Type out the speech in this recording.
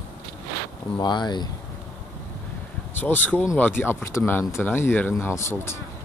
Amai. Het is wel schoon wat die appartementen, hè, hier in Hasselt.